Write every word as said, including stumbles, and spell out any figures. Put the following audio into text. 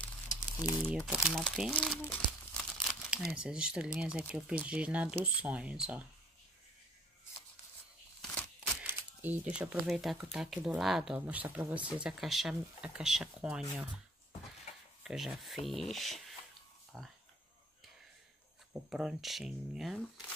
E eu tô com uma pena. Essas estrelinhas aqui eu pedi na dos Sonhos, ó. E deixa eu aproveitar que tá aqui do lado, ó, mostrar pra vocês a caixa, a caixa cone, ó. Que eu já fiz, ó. Ficou prontinha.